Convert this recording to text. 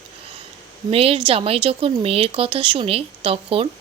মেয়ের জামাই যখন মেয়ের কথা শুনে তখন।